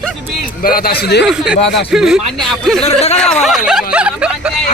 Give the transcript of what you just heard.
बरं, आता असू दे, बरं, आता असू दे. मान्य आपण. नरडं का दाबायला लागलाय? मान्य आहे.